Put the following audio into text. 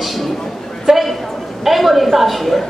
起，在埃默里大学。